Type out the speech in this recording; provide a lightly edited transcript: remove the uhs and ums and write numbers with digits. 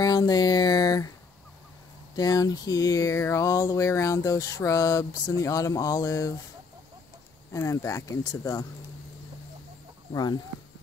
Around there, down here, all the way around those shrubs and the autumn olive, and then back into the run.